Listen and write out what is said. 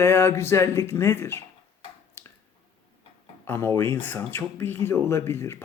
Veya güzellik nedir? Ama o insan çok bilgili olabilir.